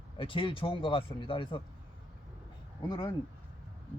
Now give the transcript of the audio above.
제일 좋은 것 같습니다. 그래서 오늘은.